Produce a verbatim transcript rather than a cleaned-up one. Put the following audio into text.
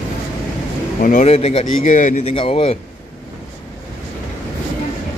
Monorail tingkat tiga, ni tingkat berapa?